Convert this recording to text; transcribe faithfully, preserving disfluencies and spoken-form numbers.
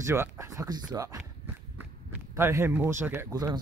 は昨日は大変申し訳ございません。